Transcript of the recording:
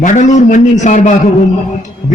வடலூர் மண்ணின் சார்பாகவும்.